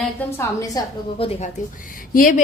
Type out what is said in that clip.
एकदम सामने से आप लोगों को दिखाती हूँ। ये।